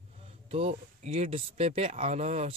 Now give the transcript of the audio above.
तो ये डिस्प्ले पे आना।